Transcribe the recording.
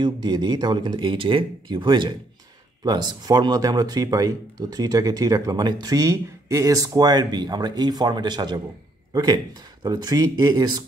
দিয়ে দিই, তাহলে কিন্তু 8a cube হয়ে যায়। প্লাস ফর্মুলাতে আমরা 3 পাই, তো 3টাকে ঠিক রাখলাম, মানে 3a square b আমরা এই ফর্মেটে সাজাবো। ওকে, তাহলে 3a।